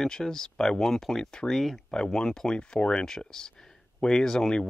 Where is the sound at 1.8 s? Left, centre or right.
Centre.